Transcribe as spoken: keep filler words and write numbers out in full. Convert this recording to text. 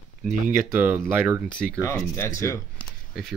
You can get the Light Urgent Seeker if you Oh, that if you're too. if you're.